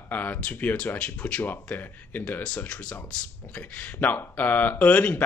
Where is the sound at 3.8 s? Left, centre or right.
Left.